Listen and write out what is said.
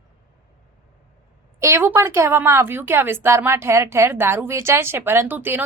એવું પણ કહેવામાં આવ્યું કે આ વિસ્તારમાં ઠેર ઠેર દારૂ વેચાય છે, પરંતુ તેનો